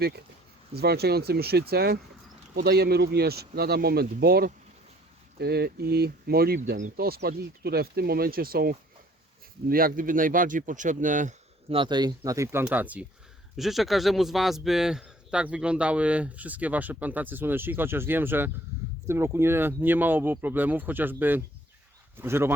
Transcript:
Zwalczający mszyce. Podajemy również lada moment bor i molibden. To składniki, które w tym momencie są jak gdyby najbardziej potrzebne na tej plantacji. Życzę każdemu z Was, by tak wyglądały wszystkie Wasze plantacje słonecznika, chociaż wiem, że w tym roku nie mało było problemów, chociażby żerowanie.